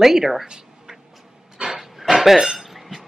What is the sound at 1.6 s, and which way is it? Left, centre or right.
Dog, right.